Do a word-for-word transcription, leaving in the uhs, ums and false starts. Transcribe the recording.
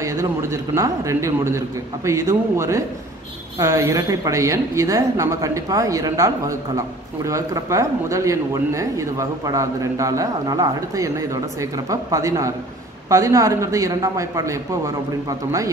எதில் முடிஞ்சிருக்குன்னா ரெண்டில் முடிஞ்சிருக்கு. அப்போ இதுவும் ஒரு இரட்டைப்படை எண். இதை நம்ம கண்டிப்பாக இரண்டால் வகுக்கலாம். இப்படி வகுக்கிறப்ப முதல் எண் ஒன்று, இது வகுப்படாது ரெண்டால். அதனால் அடுத்த எண்ணை இதோட சேர்க்குறப்ப பதினாறு. பதினாறுங்கிறது இரண்டாம் வாய்ப்பாடில் எப்போ வரும் அப்படின்னு பார்த்தோம்னா.